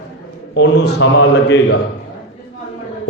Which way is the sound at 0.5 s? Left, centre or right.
Left.